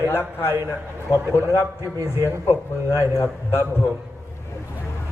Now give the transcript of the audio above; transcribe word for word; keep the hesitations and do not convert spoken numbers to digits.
รักใครนะ ขอบคุณนะครับที่มีเสียงปรบมือให้นะครับ ครับผม